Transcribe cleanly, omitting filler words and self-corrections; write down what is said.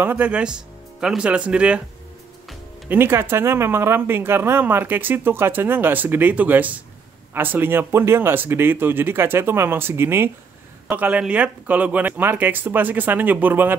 Banget ya guys. Kalian bisa lihat sendiri ya. Ini kacanya memang ramping karena Mark X itu kacanya nggak segede itu guys. Aslinya pun dia nggak segede itu. Jadi kaca itu memang segini. Kalau kalian lihat, kalau gue naik Mark X itu pasti kesannya nyebur banget.